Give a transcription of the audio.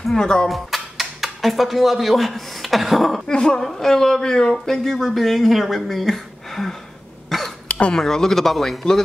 Oh my god. I fucking love you. I love you. Thank you for being here with me. Oh my god, look at the bubbling. Look at